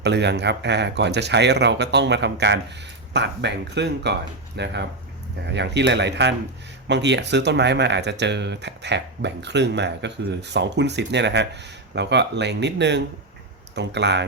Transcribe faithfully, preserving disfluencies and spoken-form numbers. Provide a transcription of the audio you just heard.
เปลืองครับอ่าก่อนจะใช้เราก็ต้องมาทำการตัดแบ่งครึ่งก่อนนะครับ อย่างที่หลาย ๆ ท่านบางทีซื้อต้นไม้มาอาจจะเจอแท็กแบ่งครึ่งมาก็คือสองคูณสิบเนี่ยนะฮะเราก็เล็งนิดนึง ตรงกลาง